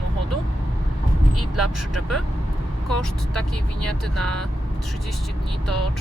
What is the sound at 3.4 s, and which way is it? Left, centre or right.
Speech, centre.